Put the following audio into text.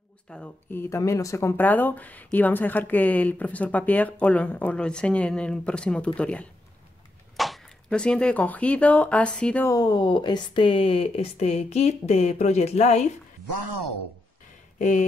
Gustado y también los he comprado y vamos a dejar que el profesor Papier os lo enseñe en el próximo tutorial. Lo siguiente que he cogido ha sido este kit de Project Life. ¡Wow!